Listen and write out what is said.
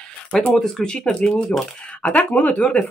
Поэтому вот исключительно для нее. А так мыло твердое.